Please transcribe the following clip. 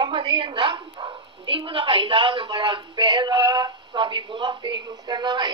Tama na yan, nak. Hindi mo na kailangan ng maraming pera. Sabi mo nga, famous ka na.